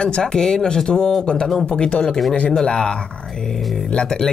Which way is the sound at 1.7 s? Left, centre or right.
Left.